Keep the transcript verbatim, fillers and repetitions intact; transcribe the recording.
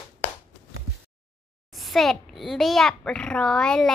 เสร็จเรียบร้อยแล้ว